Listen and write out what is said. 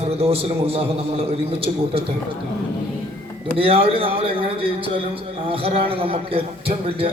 ഫിർദൗസിലും അള്ളാഹു നമ്മൾ ഒരുമിച്ച് കൂട്ടട്ടെ. ദുനിയാവിൽ നമ്മൾ എങ്ങനെ ജീവിച്ചാലും ആഖിറാണ് നമുക്ക് ഏറ്റവും വലിയ.